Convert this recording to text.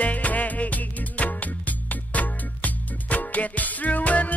Get through and